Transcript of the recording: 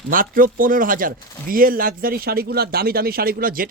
মাত্র 15,000। বিয়ের লাক্সারি শাড়িগুলো, দামি দামি শাড়িগুলো যেটা।